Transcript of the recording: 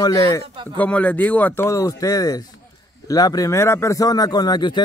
Como les digo a todos ustedes, la primera persona con la que ustedes